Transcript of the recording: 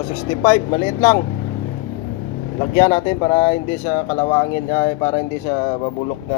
65, maliit lang. Lagyan natin para hindi siya kalawangin, ay para hindi siya mabulok na.